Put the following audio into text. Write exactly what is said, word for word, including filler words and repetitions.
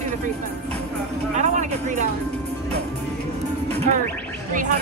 Do the free spins. I don't want to get three dollars. Or three hundred.